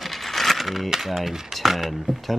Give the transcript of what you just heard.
8, 9, 10. 10